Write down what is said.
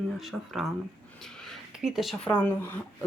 Шафрану. Квіти шафрану.